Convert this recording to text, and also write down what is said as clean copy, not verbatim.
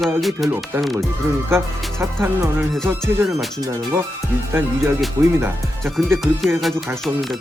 별로 없다는 거지. 그러니까 사탄런을 해서 최저를 맞춘다는 거 일단 유리하게 보입니다. 자, 근데 그렇게 해가지고 갈 수 없는.